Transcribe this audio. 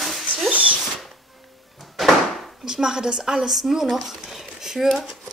Tisch. Und ich mache das alles nur noch für